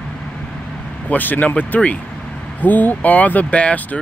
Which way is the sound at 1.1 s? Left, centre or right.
Left.